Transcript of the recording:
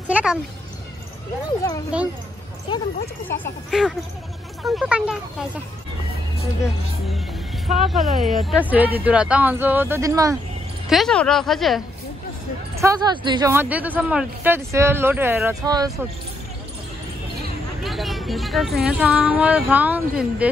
ཞི་ལ་ཐོམ། ལིང་། ཞི་ལ་ཐོམ་གོ་ཅིག་ཤ་ཤ། ཀུང་ཧྥུ་པན་ཌ་ཤ་ཤ། ཕ་ཕ་ལ་ཡ་སྐྲ་བཟོས་དེ་འདུག་ར། ད་ང་ཚོ་ད་འདི་མ་དོན་ཤོག་ར་ཁ་ཆེ། ཚ་ཚ་དུས་ཤོག་ང་དེ་ད་ཚང་མར་སྐྲ་དེ་བཟོས་ལོ་འདྲ་ར་ཚ་སོ། སྐྲ་བཟོས་ངས་ཚང་མ་བང་དེ་འདི།